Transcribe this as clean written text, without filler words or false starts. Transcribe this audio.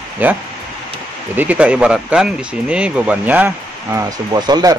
Ya. Jadi kita ibaratkan di sini bebannya sebuah solder.